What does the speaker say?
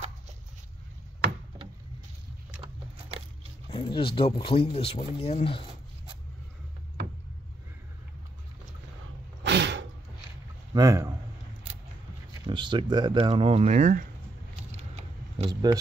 And just double clean this one again. Now, I'm gonna stick that down on there as best.